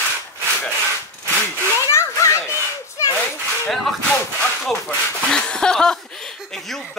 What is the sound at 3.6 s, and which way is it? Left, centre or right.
Speech, centre.